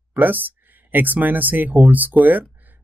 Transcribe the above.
plus x minus a whole square.